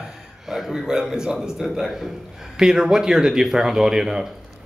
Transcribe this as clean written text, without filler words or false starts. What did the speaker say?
I could be well misunderstood, that could. Peter, what year did you found AudioNote?